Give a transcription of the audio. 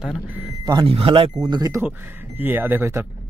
है ना, पानी वाला है, कूद गई तो ये देखो इस तरफ।